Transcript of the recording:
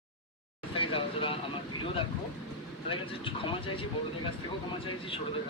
থেকে যারা যারা আমার ভিডিও দেখো তাদের কাছে ক্ষমা চাইছি, বড়দের কাছ থেকেও ক্ষমা চাইছি, ছোটদের।